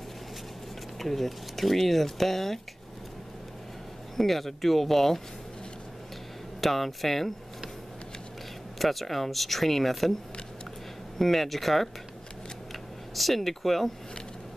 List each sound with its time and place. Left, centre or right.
0.9 s speech: centre
4.2 s speech: centre
6.6 s speech: centre
8.7 s speech: centre
11.1 s speech: centre
13.1 s speech: centre